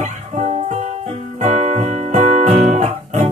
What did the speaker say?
(no speech)